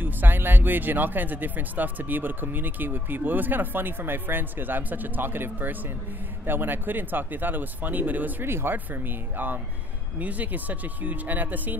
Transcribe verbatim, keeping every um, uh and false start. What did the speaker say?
Do sign language and all kinds of different stuff to be able to communicate with people. It was kind of funny for my friends because I'm such a talkative person that when I couldn't talk, they thought it was funny, but it was really hard for me. Um, music is such a huge, and at the same